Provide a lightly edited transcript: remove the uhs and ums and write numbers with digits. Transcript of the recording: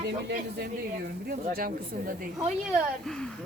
Demirlerin üzerinde yürüyorum, biliyor musun? Cam kısımda değil. Hayır.